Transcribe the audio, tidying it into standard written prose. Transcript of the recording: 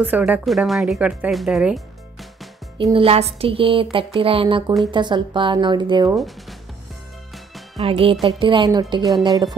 Soda ಕೂಡ ಮಾಡಿ ಕೊಡ್ತಾ ಇದ್ದಾರೆ. ಇನ್ನು ಲಾಸ್ಟಿಗೆ ತಟ್ಟಿರಾಯನ ಕುಣಿತ ಸ್ವಲ್ಪ ನೋಡಿದೆವು. ಹಾಗೆ ತಟ್ಟಿರಾಯನೊಟ್ಟಿಗೆ ಒಂದೆರಡು.